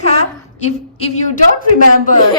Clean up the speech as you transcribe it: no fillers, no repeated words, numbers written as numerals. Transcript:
คะ If you don't remember.